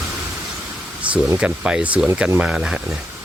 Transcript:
สวนกันไปสวนกันมานะฮะเนี่ย